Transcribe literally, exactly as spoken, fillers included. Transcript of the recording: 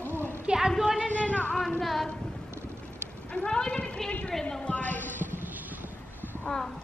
Okay, I'm joining in on the. I'm probably gonna canter in the line. Um.